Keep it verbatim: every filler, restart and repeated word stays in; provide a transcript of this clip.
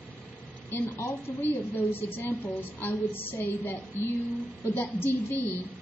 In all three of those examples, I would say that U, or that D V.